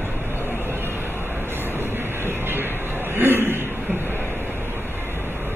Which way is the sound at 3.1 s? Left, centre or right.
Right.